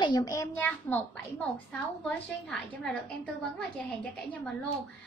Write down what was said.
Dùm em nha, 1716 với số điện thoại cho là được em tư vấn và chào hàng cho cả nhà mình luôn.